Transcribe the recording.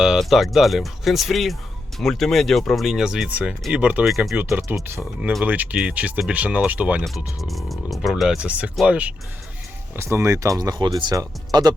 Так, далі. Hands-free, мультимедіа управління звідси і бортовий комп'ютер тут невеличкий, чисто більше налаштування тут управляється з цих клавіш. Основний там знаходиться.